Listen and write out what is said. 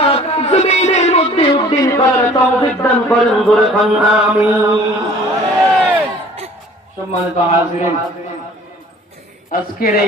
জমিনের মধ্যে উড্ডীন করার তৌফিক দান করেন, জোরে কন আমিন। সম্মানিত হাজিরিন, আজকের এই